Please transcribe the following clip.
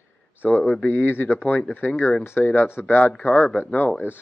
So it would be easy to point the finger and say that's a bad car, but no, it's